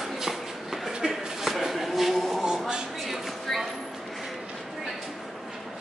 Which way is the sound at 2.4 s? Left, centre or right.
Centre.